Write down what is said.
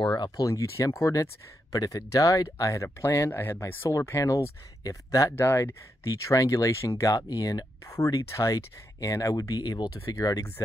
Pulling UTM coordinates. But if it died, I had a plan. I had my solar panels. If that died, the triangulation got me in pretty tight and I would be able to figure out